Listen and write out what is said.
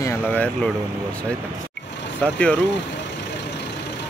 यहाँ लगाएर लोड गर्नुपर्छ है त साथीहरू।